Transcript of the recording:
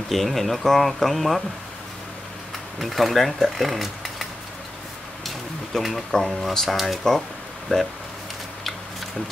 Chuyển thì nó có cấn mớp nhưng không đáng kể, nói chung nó còn xài tốt, đẹp.